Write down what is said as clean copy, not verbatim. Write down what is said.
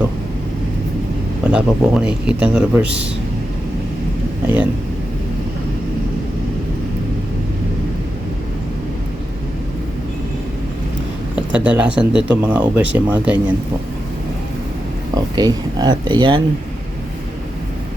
Wala pa po ako nakikita ng reverse. Ayan. At kadalasan dito mga overs yung mga ganyan po. Okay, at ayan.